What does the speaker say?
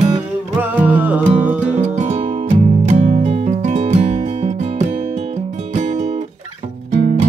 Will run.